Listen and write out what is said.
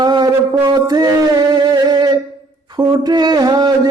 পথে ফুটে হাজার।